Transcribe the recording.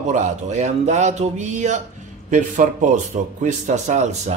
Evaporato, è andato via per far posto a questa salsa.